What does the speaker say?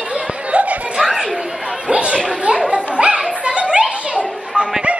Look at the time. We should begin the grand celebration. Oh my God.